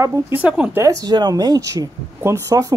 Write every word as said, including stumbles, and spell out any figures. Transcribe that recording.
Isso acontece geralmente quando sofre